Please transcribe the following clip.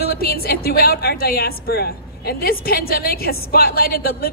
Philippines and throughout our diaspora. And this pandemic has spotlighted the